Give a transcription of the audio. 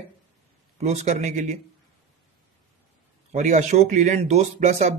Close करने के लिए। और ये अशोक लीलैंड दोस्त प्लस आप।